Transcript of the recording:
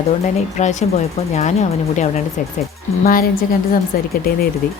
അതുകൊണ്ട് തന്നെ ഇപ്രാവശ്യം പോയപ്പോൾ ഞാനും അവനും കൂടി അവിടെ സെറ്റ് മാരഞ്ച കണ്ട് സംസാരിക്കട്ടെ എന്ന് കരുതി.